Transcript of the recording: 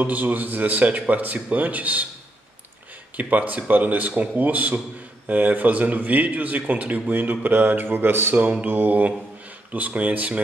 Todos os 17 participantes que participaram desse concurso, fazendo vídeos e contribuindo para a divulgação dos conhecimentos.